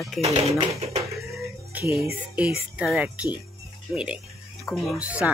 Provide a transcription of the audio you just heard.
Que vino, que es esta de aquí. Miren cómo